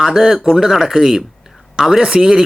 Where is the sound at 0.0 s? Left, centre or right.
Centre.